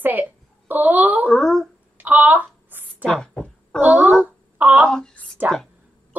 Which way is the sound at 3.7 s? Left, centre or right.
Left.